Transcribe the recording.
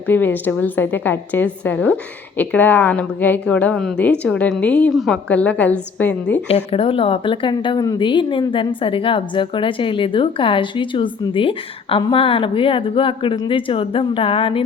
Vegetables అయితే cut చేస్తారు. ఇక్కడ ఆనపకాయ కూడా ఉంది చూడండి, మొక్కల్లో కలిసిపోయింది. ఎక్కడో లోపల కంట ఉంది. నేను దాన్ని సరిగా అబ్జర్వ్ కూడా చేయలేదు. కాశ్వి చూసింది, అమ్మ ఆనపకాయ అదిగో అక్కడ ఉంది చూద్దాం రా అని.